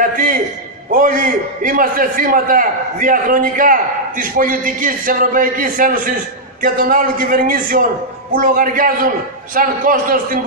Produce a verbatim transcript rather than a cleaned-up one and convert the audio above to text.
Γιατί όλοι είμαστε θύματα διαχρονικά της πολιτικής της Ευρωπαϊκής Ένωσης και των άλλων κυβερνήσεων που λογαριάζουν σαν κόστος την